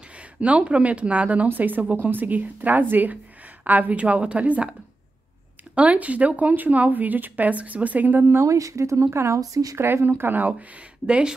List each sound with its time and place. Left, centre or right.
0.1 s a woman's voice: right
5.8 s speech: right
8.4 s speech: right
10.0 s speech: right